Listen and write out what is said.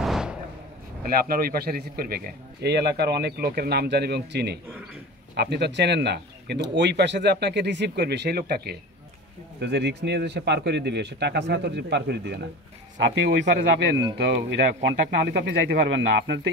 তাহলে আপনার ওই পাশে রিসিভ করবে কে? এই এলাকার অনেক লোকের নাম জানি এবং চিনি, আপনি তো চেনেন না, কিন্তু ওই পাশে যে আপনাকে রিসিভ করবে সেই লোকটাকে তো যে রিস্ক নিয়ে যে সে পার করে দিবে, সে টাকা ছাড়া তো পার করে দিবে না। আপনি ওই পারে যাবেন তো এটা কন্ট্যাক্ট না হলে তো আপনি যাইতে পারবেন না। আপনার তো।